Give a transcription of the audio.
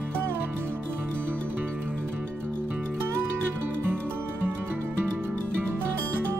(no speech)